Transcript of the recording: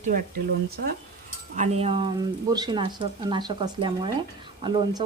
वाटते लोणचं आणि बुरशीनाशक असल्यामुळे लोणचं.